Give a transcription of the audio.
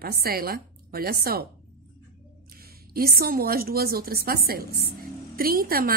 Parcela, olha só. E somou as duas outras parcelas. 30